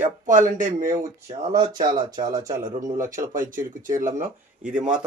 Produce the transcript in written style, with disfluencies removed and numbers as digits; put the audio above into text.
చెప్పాలంటే మేము చాలా చాలా చాలా చాలా 2 లక్షల పై చిలుకు చీరలు అమ్మాం. ఇది మాత్రం.